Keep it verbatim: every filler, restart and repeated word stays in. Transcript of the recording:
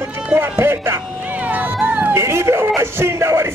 Kuchukua tenda ilivyowashinda wali.